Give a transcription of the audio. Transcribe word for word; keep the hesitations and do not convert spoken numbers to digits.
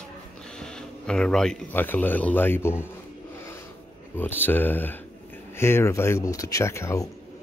I'm gonna write like a little label, but uh, here available to check out.